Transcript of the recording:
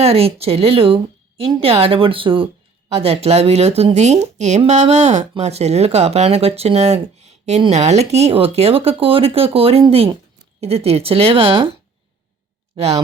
గారి చెల్లెలు ఇంటి ఆడబడుసు, అదెట్లా వీలవుతుంది? ఏం బావా, మా చెల్లెలు కాపురానికి వచ్చిన ఎన్నాళ్ళకి ఒకే ఒక కోరిక కోరింది, ఇది తీర్చలేవా?